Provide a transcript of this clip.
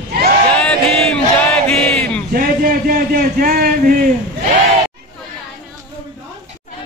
जय भीम, जय भीम, जय जय जय जय जय भीम।